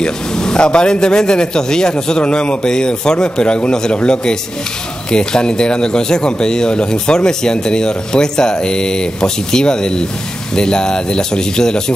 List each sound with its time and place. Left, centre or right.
0.0 s speech: centre